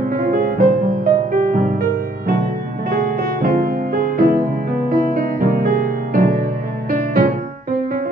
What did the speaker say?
(no speech)